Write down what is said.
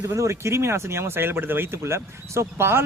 இது வந்து ஒரு கிருமி நாசினியாகவும் செயல்படுது வயிற்றுக்குள்ள. ஸோ பால்.